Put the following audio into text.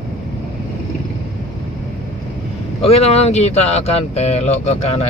Oke teman-teman, kita akan belok ke kanan.